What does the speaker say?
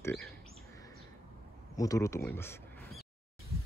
て戻ろうと思います。